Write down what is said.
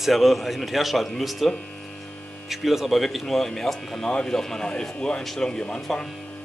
Zerre hin und her schalten müsste. Ich spiele das aber wirklich nur im ersten Kanal, wieder auf meiner 11 Uhr Einstellung wie am Anfang.